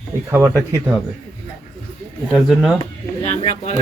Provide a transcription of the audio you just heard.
এই খাবারটা খেতে হবে। এটার জন্য।